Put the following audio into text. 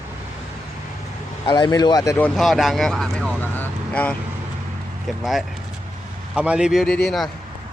อะไรไม่รู้อ่ะแต่โดนท่อดังอ่ะ ก็อ่านไม่ออกอ่ะ อ่ะเก็บไว้ เอามารีวิวดีๆหน่อย